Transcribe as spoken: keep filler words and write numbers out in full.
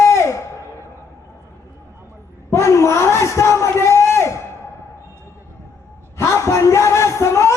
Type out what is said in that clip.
पण महाराष्ट्रामध्ये हा बंजारा समाज.